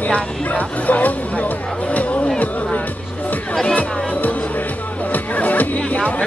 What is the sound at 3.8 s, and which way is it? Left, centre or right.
Music, left.